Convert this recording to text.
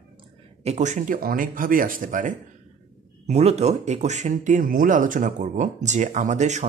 এই কোশ্চেনটি অনেকভাবেই আসতে পারে। মূলত এই কোশ্চেনটির মূল আলোচনা করব যে আমাদের।